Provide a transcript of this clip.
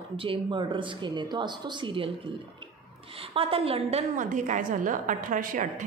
जे murders केले तो असतो सिरियल किलर. मग आता लंडनमध्ये काय झालं, 1888.